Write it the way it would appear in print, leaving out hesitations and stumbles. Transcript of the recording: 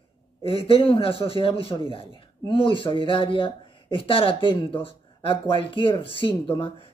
Tenemos una sociedad muy solidaria, estar atentos a cualquier síntoma.